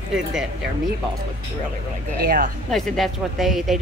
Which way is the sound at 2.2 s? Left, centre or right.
Right.